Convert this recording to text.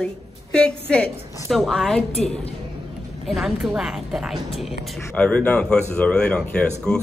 Fix it. So I did. And I'm glad that I did. I ripped down the posters. I really don't care. School.